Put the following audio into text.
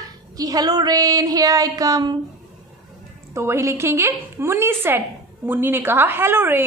कि hello rain, here I come, तो वही लिखेंगे। मुन्नी सेड, मुन्नी ने कहा, हेलो।